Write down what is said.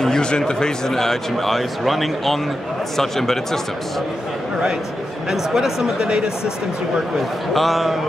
User interfaces and HMIs running on such embedded systems. All right. And what are some of the latest systems you work with?